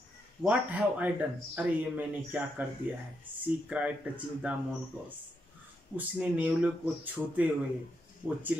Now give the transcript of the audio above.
What have I done? अरे ये मैंने क्या कर दिया है। She cried, touching the monocles. उसने नेवले को छूते हुए वो।